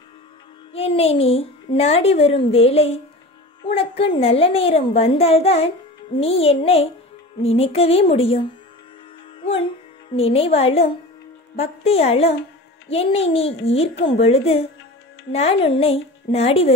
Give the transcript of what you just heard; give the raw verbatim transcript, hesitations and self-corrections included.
என்னை நீ நாடி வரும் வேளை உனக்கு நல்ல நேரம் வந்தால்தான் நீ என்னை நினைக்கவே முடியும். உன் நினைவாலும் பக்தியாலும் என்னை நீ ஈர்க்கும் பொழுது நான் உன்னை நாடி.